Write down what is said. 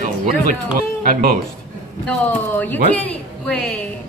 No, it was like 12 at most. No, you can't. What? Wait.